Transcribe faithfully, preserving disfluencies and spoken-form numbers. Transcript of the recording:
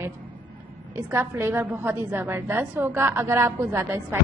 इसका फ्लेवर बहुत ही ज़बरदस्त होगा। अगर आपको ज़्यादा स्पाइसी।